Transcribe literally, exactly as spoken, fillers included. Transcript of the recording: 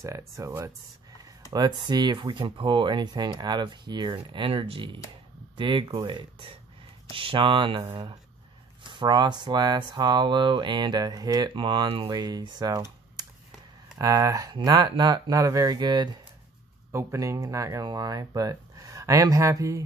Set. So let's let's see if we can pull anything out of here. An Energy, Diglett, Shauna, Froslass Holo, and a Hitmonlee. So uh, not not not a very good opening, not gonna lie, but I am happy.